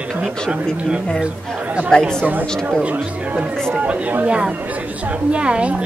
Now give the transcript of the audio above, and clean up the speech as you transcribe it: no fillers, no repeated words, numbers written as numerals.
Connection, then you have a base on which to build the next step. Yeah. Yay.